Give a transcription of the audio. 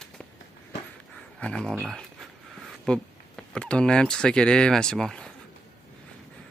Mana mollar. Bu bir tonna ham chiqsa kerak mana shu mol.